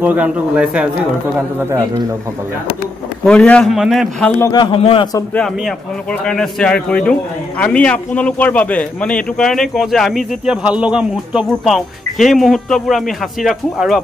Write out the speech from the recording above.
গানটো ওলাইছে আজি, অৰূপৰ গানটো যাতে আদৰি লওক সকলোৱে। বঢ়িয়া, মানে ভাল লগা সময় আচলতে আমি আপোনালোকৰ কাৰণে শ্বেয়াৰ কৰি দিওঁ। আমি আপোনালোকৰ বাবে মানে এইটো কাৰণেই কওঁ যে আমি যেতিয়া ভাল লগা মুহূৰ্তবোৰ পাওঁ, সেই মুহূৰ্তবোৰ আমি সাঁচি ৰাখোঁ আৰু।